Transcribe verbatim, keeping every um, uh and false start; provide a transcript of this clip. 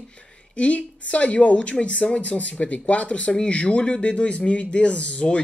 E saiu a última edição, a edição cinquenta e quatro, saiu em julho de dois mil e dezoito.